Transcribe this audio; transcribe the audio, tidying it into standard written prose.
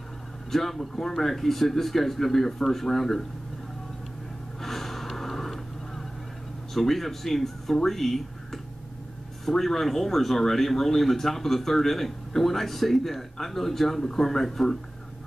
John McCormack, he said, this guy's going to be a first rounder. So we have seen three three-run homers already, and we're only in the top of the third inning. And when I say that, I've known John McCormack for